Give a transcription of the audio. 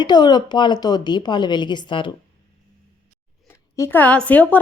అరటి దీపాలు వెలిగిస్తారు. ఇక.